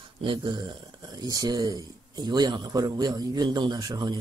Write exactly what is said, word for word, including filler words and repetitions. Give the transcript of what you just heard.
那个一些有氧的或者无氧运动的时候，你。